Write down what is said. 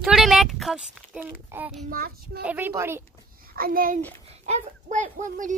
Tabharfaidh mé cups everybody. And then when we.